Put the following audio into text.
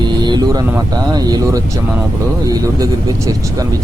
ఏలూరు అనమాట. ఏలూరు వచ్చాం మనం ఇప్పుడు. ఏలూరు దగ్గరికి చర్చ్ కనిపించింది.